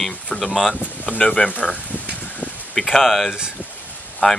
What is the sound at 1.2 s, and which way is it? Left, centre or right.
Speech, centre.